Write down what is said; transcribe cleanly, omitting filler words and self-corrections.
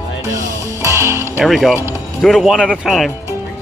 I know. There we go. Do it one at a time.